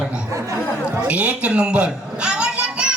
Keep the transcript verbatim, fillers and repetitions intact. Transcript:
एक नंबर. आवडला का?